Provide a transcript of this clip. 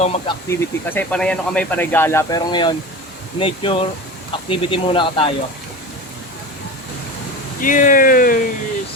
Mag-activity kasi panay ano kami, panay gala, pero ngayon nature activity muna tayo. Cheers!